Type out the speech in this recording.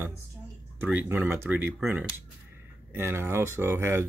One of my 3D printers. And I also have